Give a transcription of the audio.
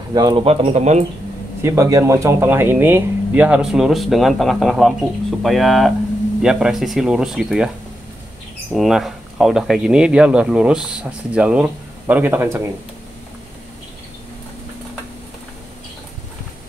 Jangan lupa teman-teman, si bagian moncong tengah ini dia harus lurus dengan tengah-tengah lampu supaya dia presisi lurus gitu ya. Nah, kalau udah kayak gini dia udah lurus sejalur, baru kita kencengin.